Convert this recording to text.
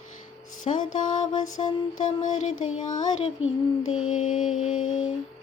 सदा वसन्तं हृदयारविन्दे।